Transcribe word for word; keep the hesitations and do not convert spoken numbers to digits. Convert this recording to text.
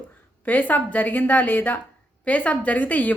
పేసాప్ జరిగిందా లేదా, పేసాప్ జరిగితే.